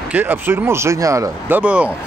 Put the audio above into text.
Qui est absolument génial. D'abord,